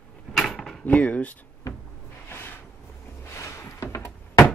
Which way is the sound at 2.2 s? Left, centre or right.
Left.